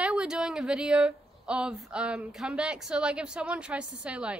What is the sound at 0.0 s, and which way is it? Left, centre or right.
A woman's voice, centre.